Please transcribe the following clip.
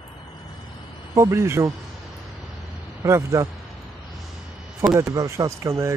W pobliżu, prawda, Foneta Warszawska, na